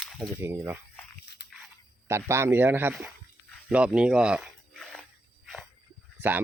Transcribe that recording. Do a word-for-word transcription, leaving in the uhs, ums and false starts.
น่าจะถึงอยู่เนาะ ตัดปาล์มอีกแล้วนะครับ รอบนี้ก็ สาม